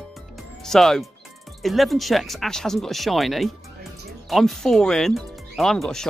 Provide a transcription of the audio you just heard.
So, 11 checks, Ash hasn't got a shiny. I'm 4 in, and I haven't got a shiny.